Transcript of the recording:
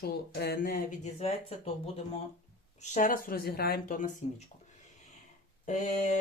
Не відізветься, то будемо ще раз розіграємо то насіннячко.